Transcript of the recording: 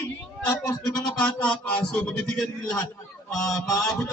Tapos may mga bata pa, so mabibigyan din lahat. Maabot.